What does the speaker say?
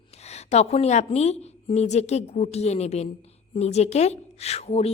তখনই আপনি নিজেকে গুটিয়ে নেবেন, নিজেকে সরিয়ে।